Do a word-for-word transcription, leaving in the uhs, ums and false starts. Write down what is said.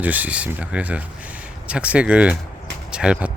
줄 수 있습니다. 그래서 착색을 잘.